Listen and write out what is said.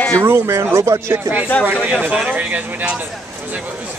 You rule, man. Robot Chicken. You guys went down to.